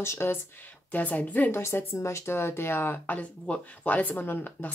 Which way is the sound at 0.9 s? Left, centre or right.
Left.